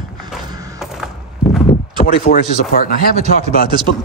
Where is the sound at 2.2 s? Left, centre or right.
Left.